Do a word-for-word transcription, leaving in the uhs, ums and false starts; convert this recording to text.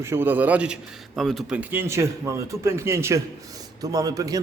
Się uda zaradzić. Mamy tu pęknięcie, mamy tu pęknięcie, tu mamy pęknięte.